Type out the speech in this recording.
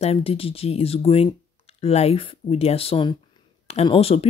time DGG is going live with their son. And also,